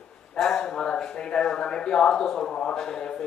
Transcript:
Direction மாறாது, ஸ்ட்ரைட்டாகவே. நம்ம எப்படி ஆர்த்தோ சொல்கிறோம், ஆட்டோகேட்.